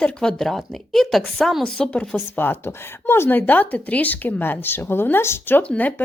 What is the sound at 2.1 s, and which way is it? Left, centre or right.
Speech, left.